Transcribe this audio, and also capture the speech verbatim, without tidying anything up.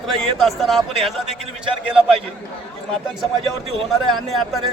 येत असताना आपण ह्याचा देखील विचार केला पाहिजे की मातंग समाजावरती होणाऱ्या अन्याय. आता.